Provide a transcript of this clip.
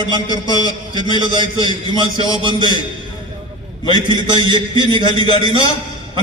वडिलांकरता चेन्नईला जायचंय, विमान सेवा बंद आहे. मैथिलीताई एकटी निघाली गाडीनं.